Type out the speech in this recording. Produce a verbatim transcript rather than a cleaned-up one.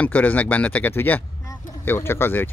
Nem köröznek benneteket, ugye? Jó, csak azért, hogy